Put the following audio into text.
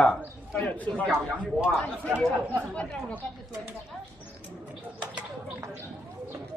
小羊婆啊。